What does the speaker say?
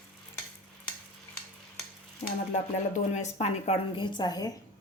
यामधलं आपल्याला 2 वेळेस पाणी काढून घ्यायचं आहे.